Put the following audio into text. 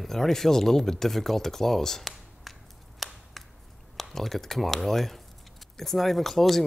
It already feels a little bit difficult to close. Oh, look at, come on, really? It's not even closing